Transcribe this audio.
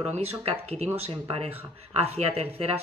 Compromiso que adquirimos en pareja hacia terceras.